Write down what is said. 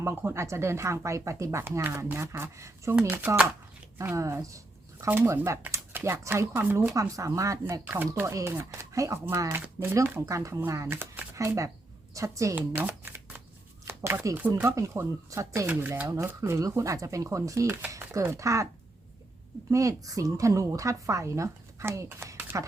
บางคนอาจจะเดินทางไปปฏิบัติงานนะคะ ช่วงนี้ก็ เขาเหมือนแบบอยากใช้ความรู้ความสามารถในของตัวเองอะให้ออกมาในเรื่องของการทำงานให้แบบชัดเจนเนาะ ปกติคุณก็เป็นคนชัดเจนอยู่แล้วเนาะหรือคุณอาจจะเป็นคนที่เกิดธาตุ เมษสิงห์ธนูธาตุไฟเนาะไพ่คา